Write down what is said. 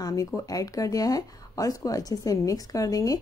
आमी को ऐड कर दिया है और इसको अच्छे से मिक्स कर देंगे।